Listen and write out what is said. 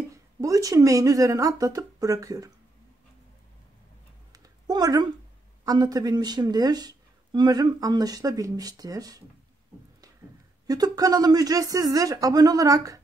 Bu 3 ilmeğin üzerine atlatıp bırakıyorum. Umarım anlatabilmişimdir. Umarım anlaşılabilmiştir. YouTube kanalım ücretsizdir. Abone olarak